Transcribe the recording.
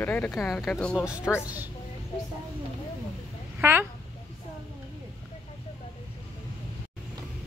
They the kind got the little stretch. Huh?